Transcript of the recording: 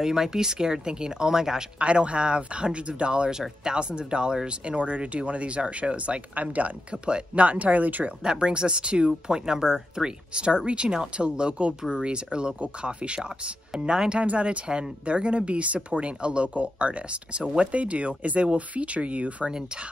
You might be scared thinking, oh my gosh, I don't have hundreds of dollars or thousands of dollars in order to do one of these art shows. Like, I'm done, kaput. Not entirely true. That brings us to point number 3. Start reaching out to local breweries or local coffee shops. And 9 times out of 10, they're gonna be supporting a local artist. So what they do is they will feature you for an entire